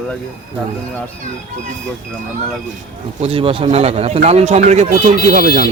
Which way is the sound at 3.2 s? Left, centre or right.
Right.